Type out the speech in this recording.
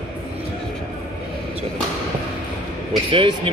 Что там? Вот я.